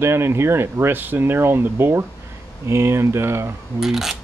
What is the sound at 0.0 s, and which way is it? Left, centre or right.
Speech, right.